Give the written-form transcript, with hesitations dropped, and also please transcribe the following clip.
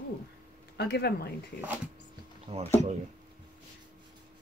Ooh. I'll give him mine too. I want to show you.